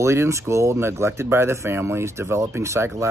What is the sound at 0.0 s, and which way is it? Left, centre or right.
Speech, centre.